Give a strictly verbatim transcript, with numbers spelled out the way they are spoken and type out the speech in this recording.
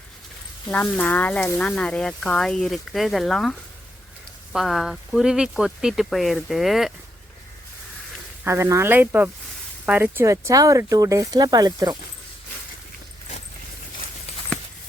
எல்லாம் மேலே எல்லாம் நிறைய காய் இருக்குது. இதெல்லாம் ப- குருவி கொத்திட்டு போயிடுது. அதனால் இப்போ பறித்து வச்சா ஒரு டூ டேஸில் பழுத்துரும்.